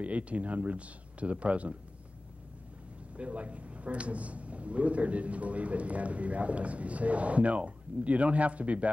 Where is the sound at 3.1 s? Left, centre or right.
Right.